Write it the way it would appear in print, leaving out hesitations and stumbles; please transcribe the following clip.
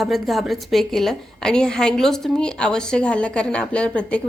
घाबरत घाबरत स्प्रे केलं. आणि हँडग्लोव्ज तुम्ही अवश्य घाला, कारण आपल्याला प्रत्येक